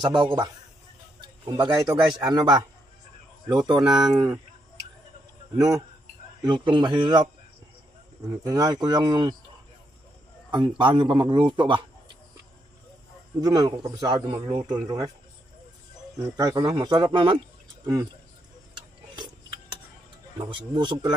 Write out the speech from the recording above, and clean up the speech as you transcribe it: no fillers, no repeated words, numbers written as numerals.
Sabaw ko ba? Kumbaga ito guys, ano ba? Luto ng ano, lutong mahirap. Tinry ko lang yung paano ba magluto ba? Hindi man ako kabisado magluto nito guys. Try ko na, masarap naman. Mabusog-busog talaga.